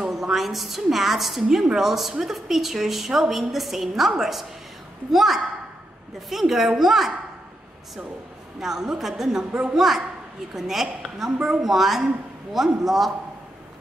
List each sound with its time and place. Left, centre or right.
0.0 s a woman's voice: centre
8.5 s a woman's voice: centre
9.5 s a woman's voice: centre
9.8 s a woman's voice: centre